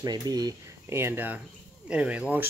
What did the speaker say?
May be. And anyway, long